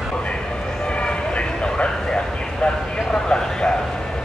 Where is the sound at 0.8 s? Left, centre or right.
Left.